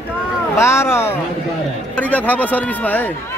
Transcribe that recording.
12। सारिका थापा सर्भिसमा है।